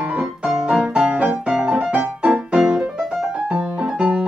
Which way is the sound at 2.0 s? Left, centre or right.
Right.